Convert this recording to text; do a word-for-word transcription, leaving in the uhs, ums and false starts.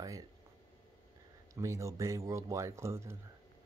I mean, Obey Worldwide Clothing.